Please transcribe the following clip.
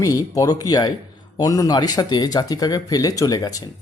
পরকীয়ায় অন্য নারীর সাথে জাতিকাকে ফেলে চলে গেছেন।